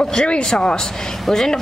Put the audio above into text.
Jimmy sauce. It was in the